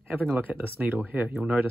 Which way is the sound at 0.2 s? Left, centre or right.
Right.